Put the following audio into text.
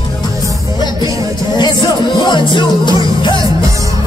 Hands up, 1, 2, 3, hey!